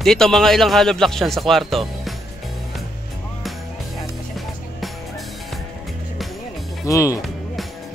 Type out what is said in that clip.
Dito, mga ilang hollow blocks yan sa kwarto?